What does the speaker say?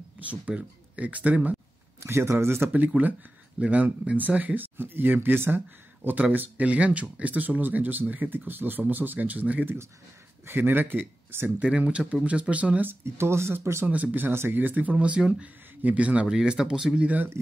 súper extrema. Y a través de esta película le dan mensajes y empieza otra vez el gancho. Estos son los ganchos energéticos, los famosos ganchos energéticos. Genera que se enteren muchas, muchas personas y todas esas personas empiezan a seguir esta información y empiezan a abrir esta posibilidad.